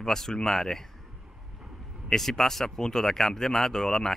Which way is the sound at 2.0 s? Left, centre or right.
Centre.